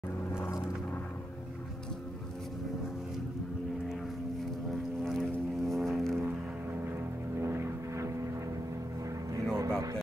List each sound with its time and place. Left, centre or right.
5.1 s vehicle: centre
6.8 s vehicle: right